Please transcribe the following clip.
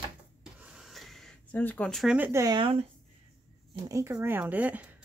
So I'm just going to trim it down and ink around it.